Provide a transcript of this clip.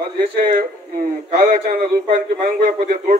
వాళ్ళు చేసే కార్యాచరణ రూపానికి మనం కూడా కొద్దిగా తోడు.